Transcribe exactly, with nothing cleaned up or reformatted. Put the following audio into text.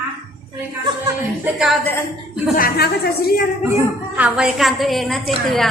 บริการตัวเอง แต่กาวแต่อีสานเขาก็จะเรียกนะเรียก อ่าบริการตัวเองนะเจ๊เตือ